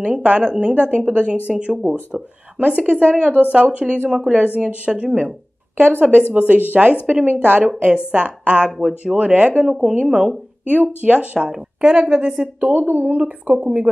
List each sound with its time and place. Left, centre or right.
0.0 s a woman's voice: right
2.6 s a woman's voice: right
5.8 s a woman's voice: right
9.6 s a woman's voice: centre
11.3 s a woman's voice: centre
12.5 s a woman's voice: right